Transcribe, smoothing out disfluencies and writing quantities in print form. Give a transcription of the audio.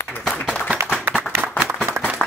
Super.